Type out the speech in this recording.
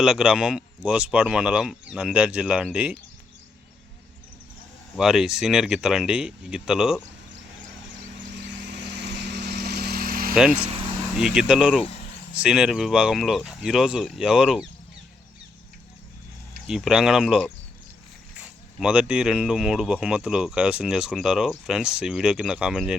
గ్రామం, గోస్పాడు మండలం, నంద్యాల జిల్లా అండి. వారి సీనియర్ గిత్తలండి ఈ గిత్తలు. ఫ్రెండ్స్, ఈ గిద్దలూరు సీనియర్ విభాగంలో ఈరోజు ఎవరు ఈ ప్రాంగణంలో మొదటి 2, 3 బహుమతులు కైవసం చేసుకుంటారో ఫ్రెండ్స్, ఈ వీడియో కింద కామెంట్ చేయండి.